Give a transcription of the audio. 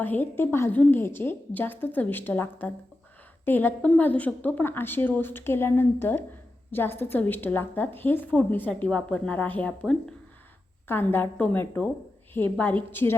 आहे ते भाजून घ्यायचे, जास्त चविष्ट लागतात. तेलात पण भाजू शकतो, पण असे रोस्ट केल्यानंतर जास्त चविष्ट लागतात. हेच फोडणीसाठी वापरणार आहे आपण. कांदा, टोमॅटो हे बारीक चिरायचे.